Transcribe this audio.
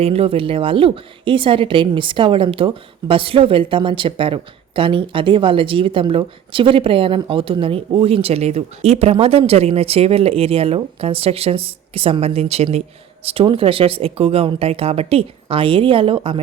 ట్రైన్లో వెళ్లే వాళ్ళు ఈసారి ట్రైన్ మిస్ కావడంతో బస్సులో వెళ్తామని చెప్పారు. కానీ అదే వాళ్ళ జీవితంలో చివరి ప్రయాణం అవుతుందని ఊహించలేదు. ఈ ప్రమాదం జరిగిన చేవెళ్ల ఏరియాలో కన్స్ట్రక్షన్స్కి సంబంధించింది. స్టోన్ క్రషర్స్ ఎక్కువగా ఉంటాయి కాబట్టి ఆ ఏరియాలో ఆ